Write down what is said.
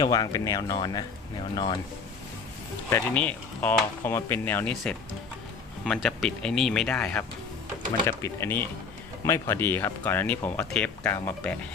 จะวางเป็นแนวนอนนะ แนวนอน แต่ทีนี้พอมาเป็นแนวนี้เสร็จ มันจะปิดไอ้นี่ไม่ได้ครับ มันจะปิดอันนี้ไม่พอดีครับ ก่อนอันนี้ผมเอาเทปกาวมาแปะ